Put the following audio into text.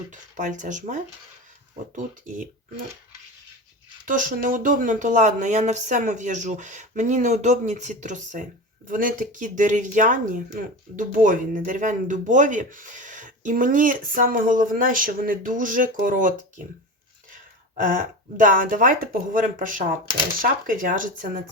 Тут пальця жме, отут і, ну, то, що неудобно, то ладно, я на всьому в'яжу. Мені неудобні ці троси. Вони такі дерев'яні, ну, дубові, не дерев'яні, дубові. І мені саме головне, що вони дуже короткі. Да, давайте поговоримо про шапки. Шапки в'яжуться на